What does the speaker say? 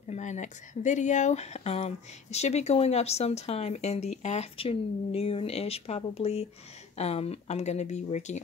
In my next video. It should be going up sometime in the afternoon-ish, probably. I'm going to be working